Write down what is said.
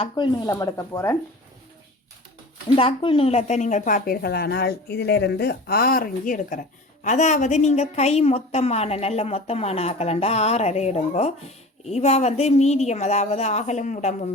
அக்குள் நீளம் எடுக்க போகிறேன். இந்த அக்குள் நீளத்தை நீங்கள் பார்ப்பீர்களானால் இதிலிருந்து 6 இஞ்சி எடுக்கிறேன். அதாவது நீங்கள் கை மொத்தமான நல்ல மொத்தமான ஆக்கலண்டா 6.5 எடுங்கோ. இவ வந்து மீடியம், அதாவது அகலும் உடம்பும்.